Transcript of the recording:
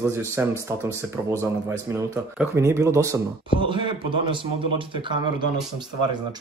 Izlazio sem, s tatom se provozao na 20 minuta. Kako mi nije bilo dosadno? Pa lepo, doneo sam ovde Logitech kameru, doneo sam stvari, znači.